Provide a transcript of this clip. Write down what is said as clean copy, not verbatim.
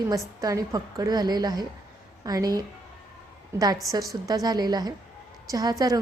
मस्त आणि फक्कड झालेला आहे आणि दाटसरसुद्धा झालेला आहे. चहाचा रंग.